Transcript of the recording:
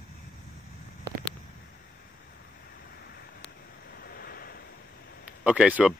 Okay, so a